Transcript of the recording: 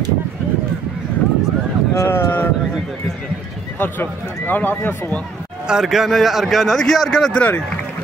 شوف عرفني الصور. اركانه يا اركانه، هذيك هي اركانه الدراري.